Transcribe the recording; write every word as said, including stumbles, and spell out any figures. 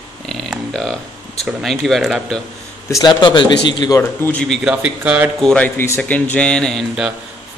And uh, it's got a ninety watt adapter. This laptop has basically got a two G B graphic card, Core i three second gen, and uh,